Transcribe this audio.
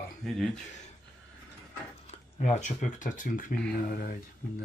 Így. Rácsöpögtetünk mindenre egy.